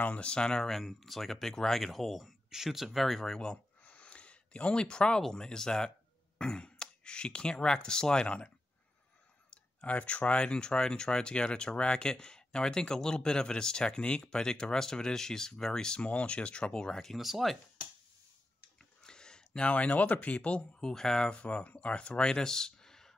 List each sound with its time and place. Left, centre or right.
0.2 s speech: left
0.7 s speech: centre
3.0 s speech: centre
3.8 s a sound: left
5.2 s speech: centre
9.5 s a sound: left
9.9 s speech: left
16.1 s speech: left
17.2 s speech: centre
19.0 s a sound: centre
19.7 s speech: left
20.8 s speech: centre
21.4 s speech: left; by 23.1 s centre